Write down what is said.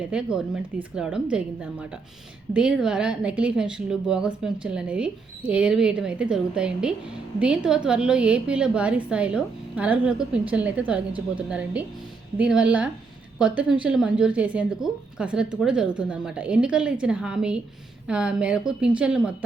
అయితే గవర్నమెంట్ తీసుకురావడం జరిగిందనమాట. దీని ద్వారా నకిలీ పెన్షన్లు, బోగస్ పెన్షన్లు అనేవి ఏరివేయడం అయితే జరుగుతాయండి. దీంతో త్వరలో ఏపీలో భారీ స్థాయిలో అనర్హులకు పింఛన్లు అయితే తొలగించబోతున్నారండి. దీనివల్ల కొత్త పెన్షన్లు మంజూరు చేసేందుకు కసరత్తు కూడా జరుగుతుందన్నమాట. ఎన్నికల్లో ఇచ్చిన హామీ మేరకు పింఛన్లు మొత్తం.